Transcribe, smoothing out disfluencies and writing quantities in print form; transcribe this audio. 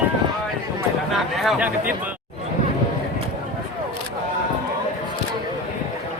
ยังติดเบอร์